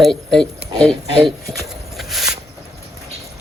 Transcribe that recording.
এই এই এই এই।